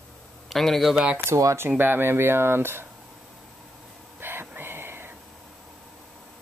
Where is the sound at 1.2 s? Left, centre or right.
Right.